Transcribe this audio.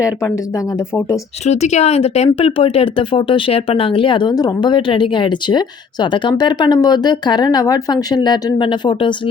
Share பண்ணியிருந்தாங்க அந்த photos. Shruthika இந்த டெம்பிள் போயிட்டு எடுத்த ஃபோட்டோஸ் ஷேர் பண்ணாங்க இல்லையா, அது வந்து ரொம்பவே ட்ரெண்டிங் ஆகிடுச்சு. ஸோ அதை கம்பேர் பண்ணும்போது கரண் அவார்ட் ஃபங்க்ஷனில் அட்டன் பண்ண ஃபோட்டோஸ்.